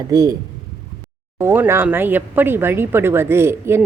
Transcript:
நாம் எப்படி வழிபடுவது?